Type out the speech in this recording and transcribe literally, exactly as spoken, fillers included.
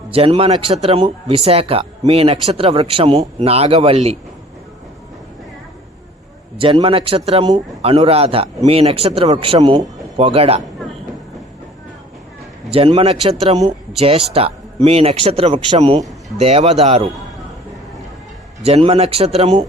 జన్మ నక్షత్రము విశాఖ, మీ నక్షత్ర వృక్షము నాగవల్లి. జన్మ నక్షత్రము అనురాధ, మీ నక్షత్ర వృక్షము పొగడ. జన్మ నక్షత్రము జ్యేష్ఠ, మీ నక్షత్ర వృక్షము దేవదారు. జన్మ నక్షత్రము.